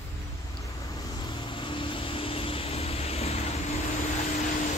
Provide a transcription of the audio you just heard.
(no speech)